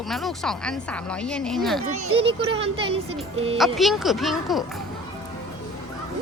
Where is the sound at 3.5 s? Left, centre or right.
Centre.